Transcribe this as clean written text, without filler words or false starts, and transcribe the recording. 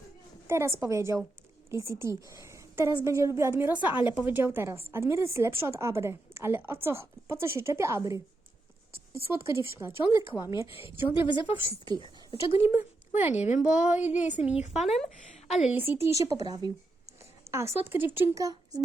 Teraz powiedział Licity. Teraz będzie lubił Admirosa, ale powiedział teraz. Admiros jest lepszy od Abry, ale po co się czepia Abry? Słodka dziewczyna ciągle kłamie i ciągle wyzywa wszystkich. Dlaczego niby? Bo ja nie wiem, bo nie jestem ich fanem, ale Licity się poprawił. A słodka dziewczynka z